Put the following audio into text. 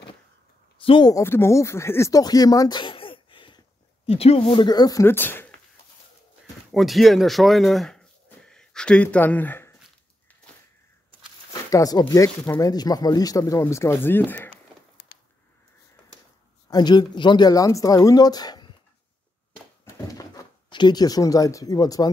So, auf dem Hof ist doch jemand. Die Tür wurde geöffnet. Und hier in der Scheune steht dann das Objekt. Moment, ich mach mal Licht, damit man ein bisschen was sieht. Ein John Deere Lanz 300. Steht hier schon seit über 20